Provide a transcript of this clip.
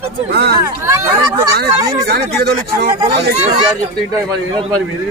కరెంట్లు కానీ దీన్ని కానీ దిగదోలు ఇచ్చినాం, పొలాలు చేసినాం. కేసీఆర్ చెప్తే మరి వినదు మరి.